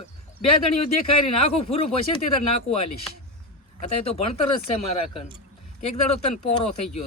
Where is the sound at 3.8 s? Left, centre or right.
Left.